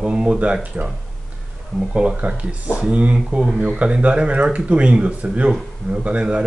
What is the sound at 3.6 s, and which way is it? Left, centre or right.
Speech, centre.